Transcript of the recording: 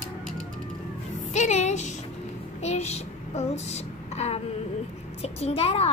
Finish. Finish. Taking that off.